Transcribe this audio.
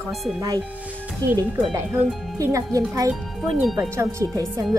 Khó xử này. Khi đến cửa Đại Hưng thì ngạc nhiên thay, vua nhìn vào trong chỉ thấy xe ngựa.